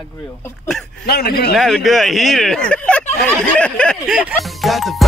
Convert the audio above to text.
Grill. Not a grill. Not a good heater. Got the.